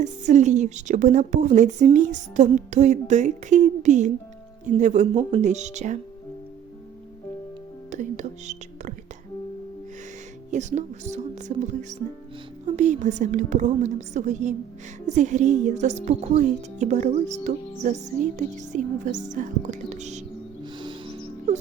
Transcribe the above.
Слів, щоби наповнить змістом той дикий біль і невимовний щем. Той дощ пройде, і знову сонце блисне, обійме землю променем своїм, зігріє, заспокоїть і барвисто засвітить всім веселку для душі.